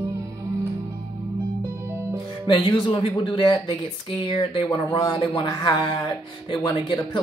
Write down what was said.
Now, usually when people do that, they get scared. They want to run. They want to hide. They want to get a pillow.